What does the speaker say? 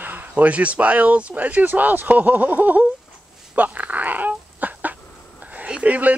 Where's your smiles? Where's your smiles? Evelyn.